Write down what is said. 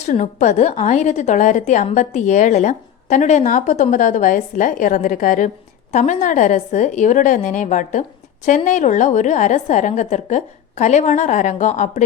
30, 1957 தன்னுடைய 49வது வயசில் இறந்திருக்காரு. தமிழ்நாடு அரசு இவருடைய நினைவாட்டு சென்னையில் உள்ள ஒரு அரசு அரங்கத்திற்கு கலைவாணர் அரங்கம்.